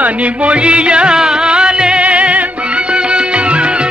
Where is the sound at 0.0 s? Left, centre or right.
Right.